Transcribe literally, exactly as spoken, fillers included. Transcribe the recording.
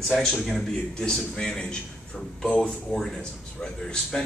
It's actually gonna be a disadvantage for both organisms, right? They're expending